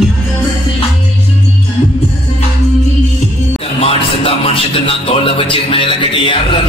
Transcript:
மாடு செத்தா மனுஷத்து நான் தோலை வச்சு மேல கட்டி.